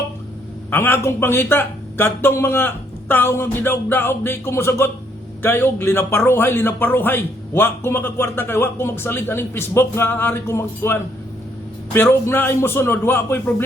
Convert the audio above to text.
Ang akong pangita kadtong mga tao nga gidaog-daog, di ko mosugot kay og linaparuhay linaparuhay, wa ko makakwarta kay wa ko magsalig aning Facebook nga aari ko magkuan. Pero og naay mosunod, wa po'y problema.